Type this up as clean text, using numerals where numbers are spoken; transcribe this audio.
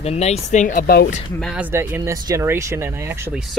The nice thing about Mazda in this generation, and I actually